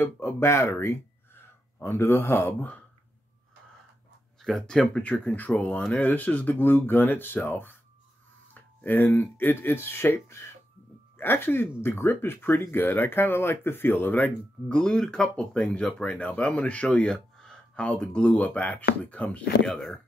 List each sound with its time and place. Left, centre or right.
0.0 s speech: left
1.8 s speech: left
4.4 s speech: centre
5.0 s speech: left
8.5 s a sound: left
9.4 s speech: left
14.7 s speech: centre
16.9 s a sound: centre
18.0 s speech: left
19.2 s speech: centre
19.7 s speech: centre